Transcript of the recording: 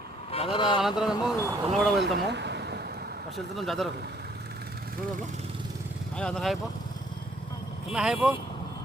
జాతర అనంతరం మేము వేములవాడ వెళ్తాము. ఫస్ట్ వెళ్తున్నాం జాతరకు. చూడు, హాయ్ అందరు, హాయ్ పో, హాయ్ పో.